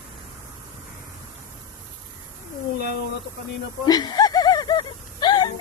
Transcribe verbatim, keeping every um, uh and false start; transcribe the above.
Yung langaw na to kanina pa.